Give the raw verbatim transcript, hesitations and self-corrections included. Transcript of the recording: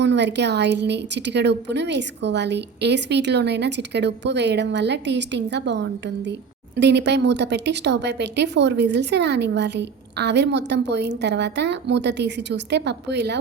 Spoon వరకు ఆయిల్ని, చిటికెడు ఉప్పును వేసుకోవాలి. ఏ స్వీట్లోనైనా చిటికెడు ఉప్పు వేయడం వల్ల టేస్ట్ ఇంకా బాగుంటుంది. దీనిపై మూత పెట్టి స్టవ్ పై పెట్టి ఫోర్ విజిల్స్ రానివ్వాలి. ఆవిరి మొత్తం పోయిన తర్వాత మూత తీసి చూస్తే పప్పు ఇలా.